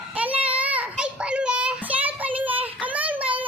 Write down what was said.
எல்லாம் லைக் பண்ணுங்க, ஷேர் பண்ணுங்க, கமெண்ட் பண்ணுங்க.